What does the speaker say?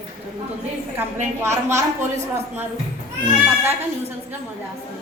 జరుగుతుంది. కంప్లైంట్ వారం వారం పోలీసులు వస్తున్నారు. పద్దాక న్యూసెన్స్గా చేస్తున్నారు.